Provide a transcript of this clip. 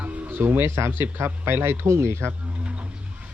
สูง1.30 เมตรครับ ไปไล่ทุ่งอีกครับ